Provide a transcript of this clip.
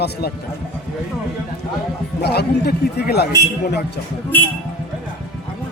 5 লাখ টাকা। মানে আগুনটা কি থেকে লাগে, কি মনে হচ্ছে আপনার?